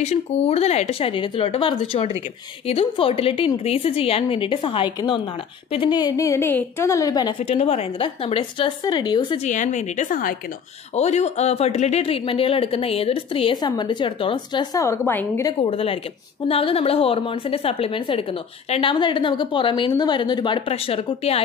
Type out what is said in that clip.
കൂടുതലായിട്ട് ശരീരത്തിലോട്ട് വർദ്ധിച്ചുകൊണ്ടിരിക്കും. ഇതും ഫെർട്ടിലിറ്റി ഇൻക്രീസ് ചെയ്യാൻ വേണ്ടിയിട്ട് സഹായിക്കുന്ന ഒന്നാണ്. അപ്പോൾ ഇതിൻ്റെ ഏറ്റവും നല്ലൊരു ബെനിഫിറ്റ് എന്ന് പറയുന്നത് നമ്മുടെ സ്ട്രെസ് റെഡ്യൂസ് ചെയ്യാൻ വേണ്ടിയിട്ട് സഹായിക്കുന്നു. ഒരു ഫെർട്ടിലിറ്റി ട്രീറ്റ്മെൻറ്റുകൾ എടുക്കുന്ന ഏതൊരു സ്ത്രീയെ സംബന്ധിച്ചിടത്തോളം സ്ട്രെസ് അവർക്ക് ഭയങ്കര കൂടുതലായിരിക്കും. ഒന്നാമത് നമ്മൾ ഹോർമോൺസിൻ്റെ സപ്ലിമെൻറ്റ്സ് എടുക്കുന്നു. രണ്ടാമതായിട്ട് നമുക്ക് പുറമേ നിന്ന് വരുന്ന ഒരുപാട് പ്രഷർ, കുട്ടിയായി.